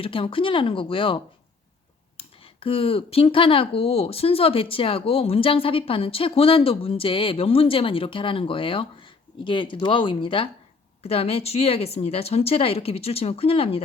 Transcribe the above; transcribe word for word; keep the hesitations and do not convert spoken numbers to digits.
이렇게 하면 큰일 나는 거고요. 그 빈칸하고 순서 배치하고 문장 삽입하는 최고난도 문제 몇 문제만 이렇게 하라는 거예요. 이게 노하우입니다. 그 다음에 주의해야겠습니다. 전체 다 이렇게 밑줄 치면 큰일 납니다.